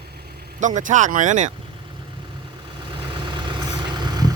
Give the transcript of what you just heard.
ต้องกระชากหน่อยนะเนี่ย